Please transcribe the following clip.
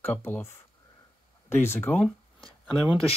Couple of days ago, and I want to